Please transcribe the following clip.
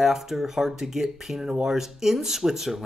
After, hard to get Pinot Noirs in Switzerland.